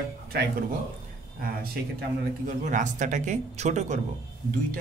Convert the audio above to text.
Try করব। সেই ক্ষেত্রে আমরা কী করব, রাস্তাটাকে ছোট করব। দুইটা।